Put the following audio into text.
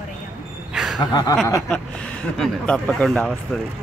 తప్పకుండా వస్తుంది.